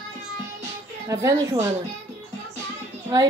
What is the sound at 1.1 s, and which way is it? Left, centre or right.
Speech, centre.